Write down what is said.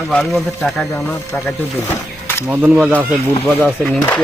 আমি বলতে টাকা দাও না, টাকা তো দিই। মদন বাজা আছে, বুট বাজা আছে, নিমকি।